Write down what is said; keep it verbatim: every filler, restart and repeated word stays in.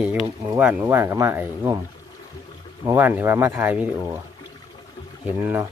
อยู่มื้อวานมื้อวานก็มาไอ้งม มื้อวานที่ว่ามาถ่ายวิดีโอ เห็นเนาะ